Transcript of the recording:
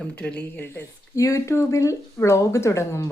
To Legal Desk. യൂട്യൂബിൽ vlog തുടങ്ങുമ്പോൾ.